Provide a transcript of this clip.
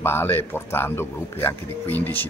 Normale, portando gruppi anche di 15.